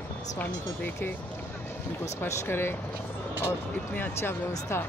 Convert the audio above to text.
स्वामी को देखे, उनको स्पर्श करे और इतने अच्छा व्यवस्था।